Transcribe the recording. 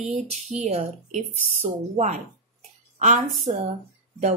Here? If so, why? Answer. The